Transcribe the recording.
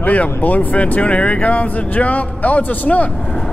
Be a bluefin tuna. Here he comes, the jump. Oh, it's a snook.